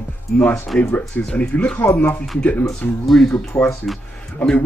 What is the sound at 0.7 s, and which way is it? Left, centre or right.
Speech, centre.